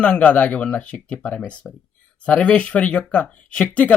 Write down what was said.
దాగి ఉన్న శక్తి పరమేశ్వరి. సర్వేశ్వరి యొక్క శక్తి.